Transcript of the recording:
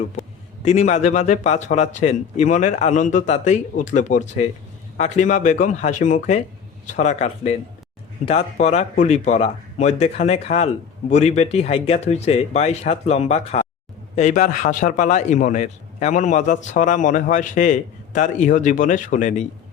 উপর। তিনি মাঝে মাঝে পা ছড়াচ্ছেন, ইমনের আনন্দ তাতেই উতলে পড়ছে। আকলিমা বেগম হাসি মুখে ছড়া কাটলেন। দাঁত পড়া কুলি পড়া, মধ্যেখানে খাল, বুড়ি বেটি হাইগা থুইছে 22 হাত লম্বা খাল। এইবার হাসার পালা ইমনের। এমন মজার ছড়া মনে হয় সে তার ইহজীবনে শোনেনি।